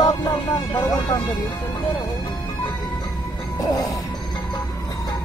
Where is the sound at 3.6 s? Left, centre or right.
Left.